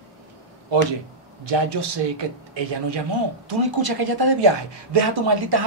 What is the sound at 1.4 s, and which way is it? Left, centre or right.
A man's voice, right.